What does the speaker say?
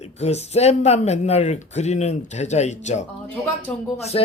그 쌤만 맨날 그리는 제자 있죠. 아, 조각 전공하신.